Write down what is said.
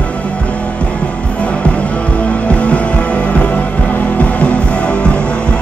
(no speech)